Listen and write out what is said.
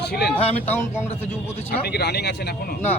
ছিলেন? হ্যাঁ, আমি টাউন কংগ্রেসের যুবপতি ছিলাম। আপনি কি রানিং আছেন এখনো? না।